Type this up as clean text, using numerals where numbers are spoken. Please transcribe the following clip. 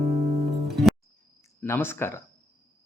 ನಮಸ್ಕಾರ.